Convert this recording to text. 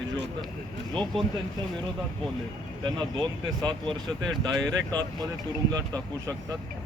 होतं. जो कोण त्यांच्या विरोधात बोलेल त्यांना 2 ते 7 वर्ष ते डायरेक्ट आतमध्ये तुरुंगात टाकू शकतात.